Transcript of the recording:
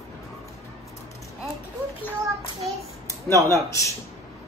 Can you peel up this? No, no. Shh.